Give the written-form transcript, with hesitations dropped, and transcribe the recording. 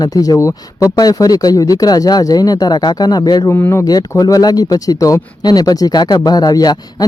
નથી જવું. પપ્પાએ ફરી કહ્યું, દીકરા જા, જઈને તારા કાકાના બેડરૂમનો ગેટ ખોલવા લાગી. પછી તો એને પછી કાકા બહાર આવ્યા.